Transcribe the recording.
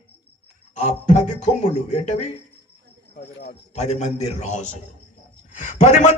ఆ 10 కొమ్ములు ఏంటవి? 10 మంది రాజులు. 10 మంది.